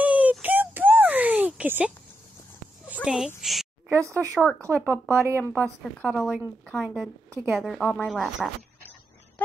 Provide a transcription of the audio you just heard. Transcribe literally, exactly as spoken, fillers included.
Good boy. Kiss it. Stay. Just a short clip of Buddy and Buster cuddling kinda together on my lap.